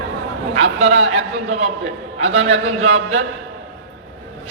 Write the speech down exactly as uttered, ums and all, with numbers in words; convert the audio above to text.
আপনারা একজন জবাব দেন, আজান একজন জবাব দেন।